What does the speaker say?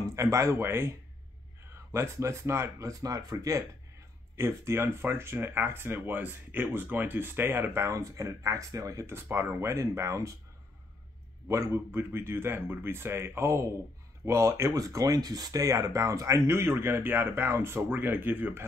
And by the way, let's not forget, if the unfortunate accident was it was going to stay out of bounds and it accidentally hit the spotter and went in bounds, what would we do then? Would we say, oh, well, it was going to stay out of bounds. I knew you were going to be out of bounds, so we're going to give you a penalty?